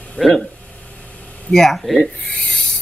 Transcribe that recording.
Really? Yeah. Shit.